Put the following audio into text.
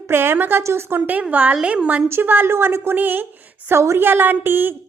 ప్రేమగా చూసుకుంటే వాళ్ళే మంచి వాళ్ళు అనుకునే శౌర్య లాంటి.